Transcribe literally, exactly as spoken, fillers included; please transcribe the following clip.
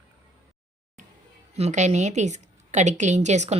నిమ్మకాయని తీసి కడిగి క్లీన్ చేసుకున్నాను.